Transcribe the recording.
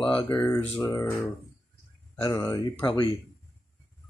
Bloggers, or I don't know, you probably.